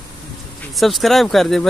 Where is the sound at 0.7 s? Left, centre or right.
Centre.